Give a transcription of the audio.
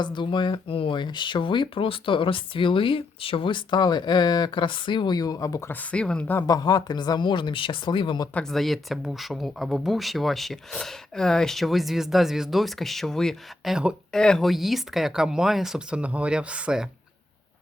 Думає, ой, що ви просто розцвіли, що ви стали красивою або красивим, да, багатим, заможним, щасливим, от так здається бувшому або бувші ваші, що ви звізда звіздовська, що ви егоїстка, яка має, собственно говоря, все.